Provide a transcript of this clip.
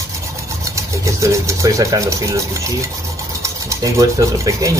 Es que estoy sacando filo del cuchillo. Y tengo este otro pequeño.